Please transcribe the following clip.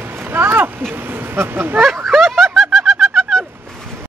Oh!